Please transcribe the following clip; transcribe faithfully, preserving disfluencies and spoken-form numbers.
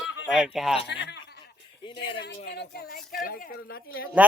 હા.